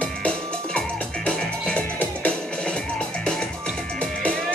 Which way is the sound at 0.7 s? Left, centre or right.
Centre.